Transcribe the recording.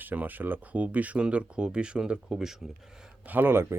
মাশাআল্লাহ, খুবই সুন্দর, খুবই সুন্দর, খুবই সুন্দর, ভালো লাগবে।